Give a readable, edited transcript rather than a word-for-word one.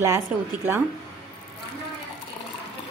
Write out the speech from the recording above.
கிளாஸில் ஊற்றிக்கலாம்.